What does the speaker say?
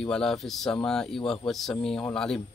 Wala fis sama'i wa huwas samiul alim.